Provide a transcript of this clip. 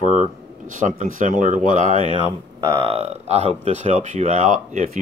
For something similar to what I am, I hope this helps you out. If